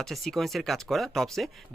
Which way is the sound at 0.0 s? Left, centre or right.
Centre.